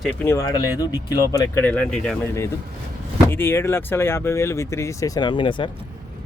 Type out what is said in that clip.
Stepney వాడలేదు. Dicky లోపల ఎక్కడ ఎలాంటి డ్యామేజ్ లేదు. ఇది 7,50,000 విత్ రిజిస్ట్రేషన్ అమ్మిన సార్.